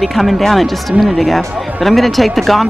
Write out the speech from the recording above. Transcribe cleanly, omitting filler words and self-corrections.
Coming down it just a minute ago, but I'm going to take the